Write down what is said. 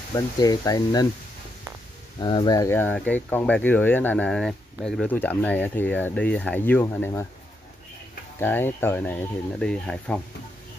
Bến Tre, Tây Ninh. Về cái con 3,5 kg này nè anh em, 3,5 kg tua chậm này thì đi Hải Dương anh em ha. Cái tời này thì nó đi Hải Phòng.